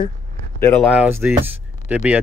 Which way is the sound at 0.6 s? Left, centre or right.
Centre.